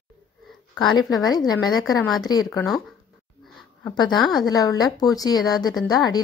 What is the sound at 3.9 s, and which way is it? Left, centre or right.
A woman's voice, centre.